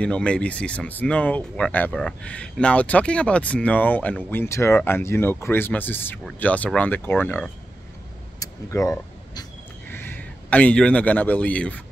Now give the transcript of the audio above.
Maybe see some snow, wherever. Now, talking about snow and winter and, Christmas is just around the corner. Girl, I mean, you're not gonna believe.